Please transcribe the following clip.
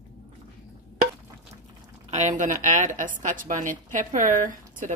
I am gonna add a Scotch bonnet pepper to the